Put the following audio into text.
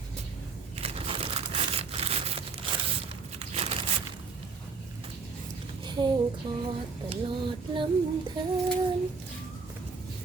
แห้งขอดตลอดลำธาร